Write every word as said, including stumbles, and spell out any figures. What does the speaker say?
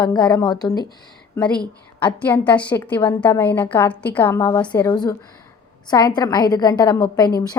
బంగారం అవుతుంది. మరి అత్యంత శక్తివంతమైన కార్తీక అమావాస్య రోజు సాయంత్రం ఐదు గంటల ముప్పై నిమిషాలు.